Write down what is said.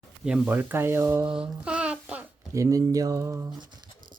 얘는 뭘까요? 사과. 얘는요?